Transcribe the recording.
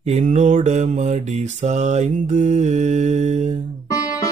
என்னோட மடி சாய்ந்து.